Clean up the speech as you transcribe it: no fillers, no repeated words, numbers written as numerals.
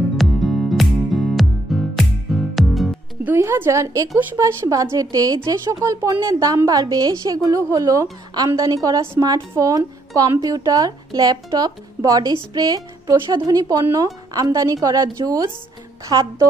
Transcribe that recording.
2021-22 বাজেটে যে সকল পণ্যের দাম বাড়বে সেগুলো হলো আমদানি করা smartphone, computer, laptop, body spray, প্রসাধনী পণ্য, আমদানি করা জুস, খাদ্য।